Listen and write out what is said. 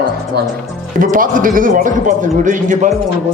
வாங்க. இப்போ பார்த்துட்டு இருக்குது வடக்கு பார்த்த வீடு. இங்கே பாருங்க, உங்களுக்கு.